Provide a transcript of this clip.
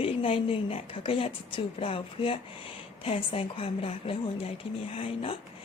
อีกในหนึ่งเนี่ยเขาก็อยากจะจูบเราเพื่อ แทนแสดงความรักและห่วงใยที่มีให้เนาะ